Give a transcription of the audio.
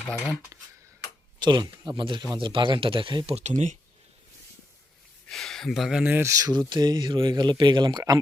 বাগান। চলুন আপনাদেরকে আমাদের বাগানটা দেখাই। প্রথমেই বাগানের শুরুতেই রয়ে গেল, পেয়ে গেলাম।